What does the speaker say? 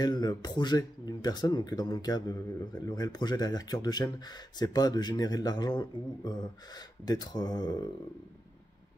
Projet d'une personne. Donc dans mon cas, le réel projet derrière Cœur de Chaîne, c'est pas de générer de l'argent ou d'être